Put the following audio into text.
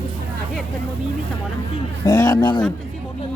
ประเทศเพิ่นบ่มี มีแต่หมอลำซิ่ง แม่น แม่น จังซี่บ่มี